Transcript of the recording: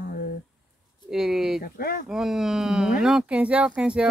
É 4 è? Non, 15 è, 15 è.